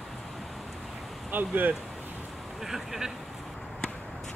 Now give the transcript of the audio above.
I'm good. Okay.